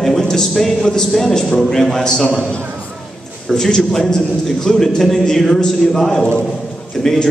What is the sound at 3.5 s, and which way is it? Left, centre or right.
A man's voice, centre.